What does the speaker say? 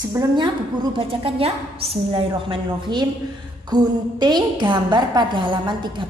Sebelumnya Bu Guru bacakan ya. Bismillahirrahmanirrahim. Gunting gambar pada halaman 13.